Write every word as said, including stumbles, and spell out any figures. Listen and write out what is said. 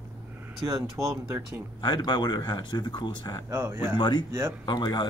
twenty twelve and thirteen. I had to buy one of their hats. They have the coolest hat. Oh, yeah. With Muddy? Yep. Oh my God.